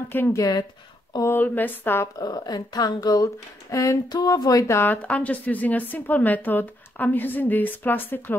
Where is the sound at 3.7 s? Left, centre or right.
Left.